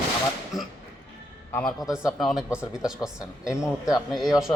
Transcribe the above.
আমার কথা হচ্ছে আপনি অনেক বছর বিদেশ করছেন, এই মুহূর্তে আপনি এই অসহায়।